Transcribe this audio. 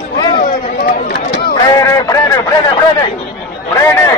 Frene, frene, frene, frene. Frene.